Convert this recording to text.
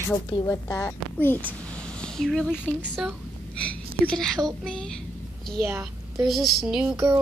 Help you with that. Wait, you really think so? You can help me? Yeah, there's this new girl.